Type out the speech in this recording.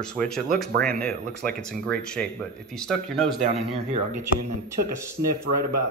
Switch. It looks brand new. It looks like it's in great shape, but if you stuck your nose down in here, I'll get you in and took a sniff right about